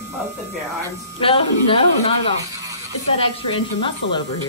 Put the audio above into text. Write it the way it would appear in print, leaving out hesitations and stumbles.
Both of your arms. No, no, not at all. It's that extra inch of muscle over here.